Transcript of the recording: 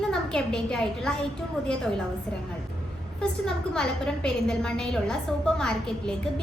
ഇന്ന് നമുക്ക് അപ്ഡേറ്റ് ആയിട്ടുള്ള ഏറ്റവും പുതിയ തൊഴിലവസരങ്ങൾ. ഫസ്റ്റ് നമുക്ക് മലപ്പുറം പെരിന്തൽമണ്ണയിലുള്ള സൂപ്പർ മാർക്കറ്റിലേക്ക്.